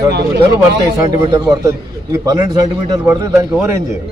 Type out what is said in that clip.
సెంటీమీటర్లు పడతాయి, సెంటీమీటర్లు పడుతుంది. ఇది 12 సెంటీమీటర్లు పడితే దానికి ఎవరేం చేయరు.